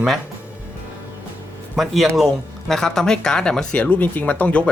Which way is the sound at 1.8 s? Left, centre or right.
Centre.